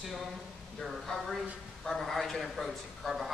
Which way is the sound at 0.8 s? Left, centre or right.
Centre.